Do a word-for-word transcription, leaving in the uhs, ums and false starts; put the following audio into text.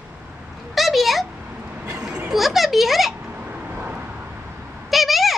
Bobby. Bobby.